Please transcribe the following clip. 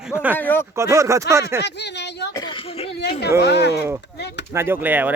นายก ขอโทษ ขอโทษ ว่าที่นายกขอบคุณที่เลี้ยงกาแฟ เออ นายกแหล่